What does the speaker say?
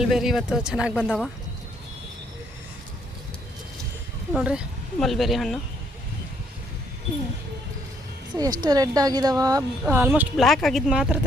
Mulberry ಇವತ್ತು ಚೆನ್ನಾಗಿ ಬಂದವ ನೋಡ್ರಿ, ಮಲ್ಬೆರಿ ಹಣ್ಣು. ಸೊ ಎಷ್ಟು ರೆಡ್ ಆಗಿದಾವ, ಆಲ್ಮೋಸ್ಟ್ ಬ್ಲ್ಯಾಕ್ ಆಗಿದ್ದು ಮಾತ್ರ.